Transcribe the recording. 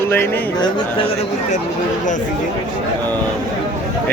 বলেইনি। মিথ্যা কথা বলতে পারবো না।